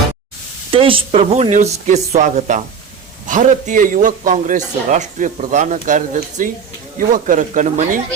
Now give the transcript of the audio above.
ತೇಜ್ ಪ್ರಭು ನ್ಯೂಸ್ಗೆ ಸ್ವಾಗತ. ಭಾರತೀಯ ಯುವ ಕಾಂಗ್ರೆಸ್ ರಾಷ್ಟ್ರೀಯ ಪ್ರಧಾನ ಕಾರ್ಯದರ್ಶಿ, ಯುವಕರ ಕಣ್ಮಣಿ.